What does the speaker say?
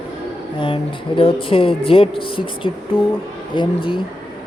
And এটা হচ্ছে Z62 MG।